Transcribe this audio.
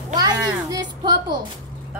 Why is this purple?